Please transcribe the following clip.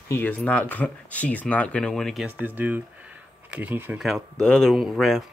He is not. She's not gonna win against this dude. Okay, he can count the other Raph.